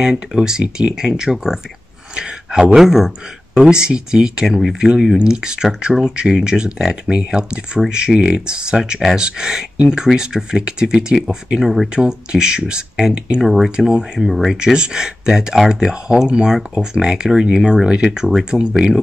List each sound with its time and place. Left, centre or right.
0.0 s speech: centre
4.5 s speech: centre
4.7 s speech: centre
13.4 s speech: centre
13.7 s speech: centre
14.2 s speech: centre
14.6 s speech: centre